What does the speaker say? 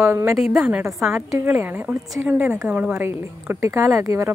മറ്റേ ഇതാണ് കേട്ടോ, സാറ്റുകളിയാണ്, ഒളിച്ചകണ്ടേന്നൊക്കെ നമ്മൾ പറയില്ലേ. കുട്ടിക്കാലമൊക്കെ ഇവരുടെ.